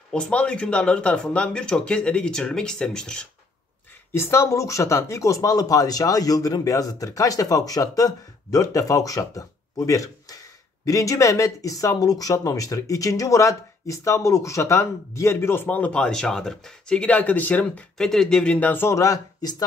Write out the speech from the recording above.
Osmanlı hükümdarları tarafından birçok kez ele geçirilmek istenmiştir. İstanbul'u kuşatan ilk Osmanlı padişahı Yıldırım Beyazıt'tır. Kaç defa kuşattı? 4 defa kuşattı. Bu bir. 1. Mehmet İstanbul'u kuşatmamıştır. 2. Murat İstanbul'u kuşatan diğer bir Osmanlı padişahıdır. Sevgili arkadaşlarım, Fetret devrinden sonra İstanbul